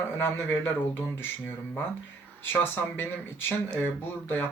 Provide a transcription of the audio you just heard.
Önemli veriler olduğunu düşünüyorum ben. Şahsen benim için burada